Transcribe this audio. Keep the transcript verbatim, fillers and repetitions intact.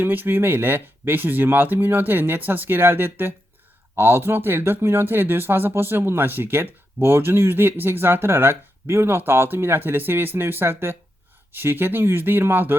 Yirmi üç büyüme ile beş yüz yirmi altı milyon T L net satış geliri elde etti. altı nokta elli dört milyon T L döviz fazla pozisyonu bulunan şirket borcunu yüzde yetmiş sekiz artırarak bir nokta altı milyar T L seviyesine yükseltti. Şirketin yüzde yirmi altı.